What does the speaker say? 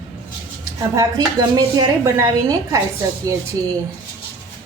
આ ભાખરી ગમે ત્યારે બનાવીને ખાઈ શકીએ છીએ.